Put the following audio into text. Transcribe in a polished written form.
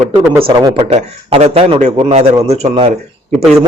ரொம்ப சிரமப்பட்டேன். அதைத்தான் என்னுடைய குருநாதர் வந்து சொன்னார். இப்போ இது.